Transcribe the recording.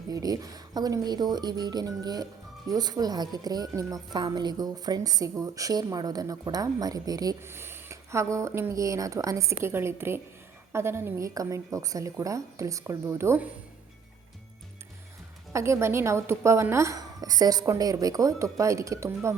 ಮರಿಬೇಡಿ. ಹಾಗೂ ನಿಮಗೆ ಈ ವಿಡಿಯೋ ನಿಮಗೆ ಯೂಸ್ಫುಲ್ ಆಗಿದ್ದರೆ ನಿಮ್ಮ ಫ್ಯಾಮಿಲಿಗೂ ಫ್ರೆಂಡ್ಸಿಗೂ ಶೇರ್ ಮಾಡೋದನ್ನು ಕೂಡ ಮರಿಬೇಡಿ. ಹಾಗೂ ನಿಮಗೆ ಏನಾದರೂ ಅನಿಸಿಕೆಗಳಿದ್ದರೆ ಅದನ್ನು ನಿಮಗೆ ಕಮೆಂಟ್ ಬಾಕ್ಸಲ್ಲಿ ಕೂಡ ತಿಳಿಸ್ಕೊಳ್ಬೋದು. ಹಾಗೆ ಬನ್ನಿ, ನಾವು ತುಪ್ಪವನ್ನು ಸೇರಿಸ್ಕೊಂಡೇ ಇರಬೇಕು. ತುಪ್ಪ ಇದಕ್ಕೆ ತುಂಬ.